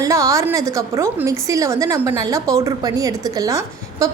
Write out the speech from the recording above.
நல்லா ஆறுனதுக்கப்புறம் மிக்சியில் வந்து நம்ம நல்லா பவுட்ரு பண்ணி எடுத்துக்கலாம். இப்போ